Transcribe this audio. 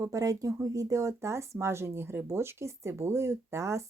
Попереднього відео та смажені грибочки з цибулею та